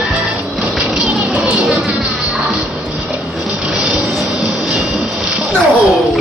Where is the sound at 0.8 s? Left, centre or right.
Centre.